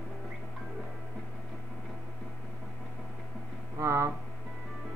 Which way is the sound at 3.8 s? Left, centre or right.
Right.